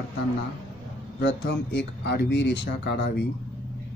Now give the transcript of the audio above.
काढताना प्रथम एक आडवी रेषा काढावी.